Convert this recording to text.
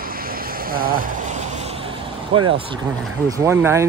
What else is going on? It was 190.